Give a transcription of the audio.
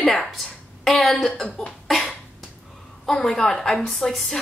Kidnapped. And oh my god, I'm just like so